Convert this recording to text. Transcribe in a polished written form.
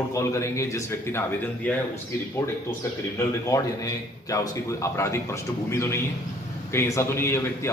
Call करेंगे जिस व्यक्ति ने आवेदन दिया है उसकी रिपोर्ट, एक तो उसका क्रिमिनल रिकॉर्ड, यानी क्या उसकी कोई आपराधिक पृष्ठभूमि तो नहीं है, कहीं ऐसा तो नहीं है यह व्यक्ति।